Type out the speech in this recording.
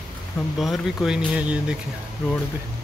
अब बाहर भी कोई नहीं है, ये देखें रोड पे।